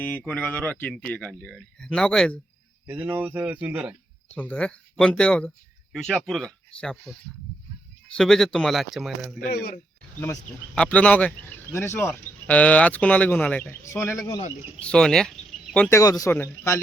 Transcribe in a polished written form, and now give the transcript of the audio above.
कोणगावचा Rocky आणि ती एक आणली गाडी. नाव काय याचं? त्याचं नाव सुंदर आहे. सुंदर आहे. कोणत्या गावचं? ह्यो शहापूरचा. शापूर. शुभेच्छा तुम्हाला आजच्या मैदानात. धन्यवाद. नमस्ते. आपलं नाव काय? गणेश लोहार. आज कोणाला घेऊन आलाय काय? सोन्याला घेऊन आली. सोन्या. कोणत्या गावचं सोन्या?